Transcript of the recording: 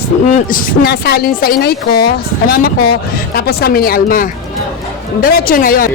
Nasalin sa inay ko, sa mama ko, tapos kami ni Alma. Diretso na yon.